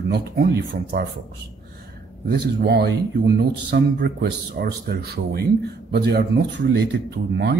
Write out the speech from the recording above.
Not only from Firefox. This is why you will note some requests are still showing, but they are not related to my